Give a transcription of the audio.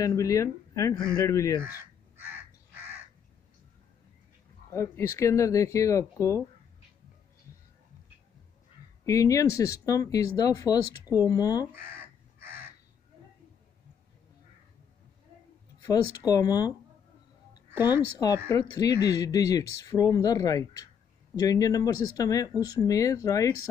10 billion and 100 billion. अब इसके अंदर देखिएगा आपको Indian system is the first comma comes after 3 digits from the right. जो Indian number system है उसमें राइट।